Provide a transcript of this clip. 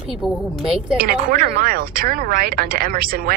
People who make that In a quarter mile, turn right onto Emerson Way.